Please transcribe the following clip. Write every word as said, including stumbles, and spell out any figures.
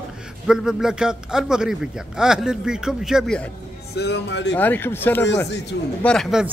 بالمملكة المغربية. أهلا بكم جميعا. السلام عليكم. عليكم السلام. الزيتون. مرحبا.